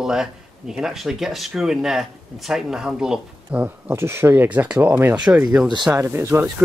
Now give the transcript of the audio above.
There, and you can actually get a screw in there and tighten the handle up. I'll just show you exactly what I mean. I'll show you the underside of it as well. It's